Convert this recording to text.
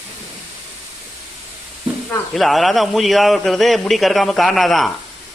இல்லை, அதனால தான் மூஞ்சி இதாக இருக்கிறது, முடி கருக்காம காரணம் தான்.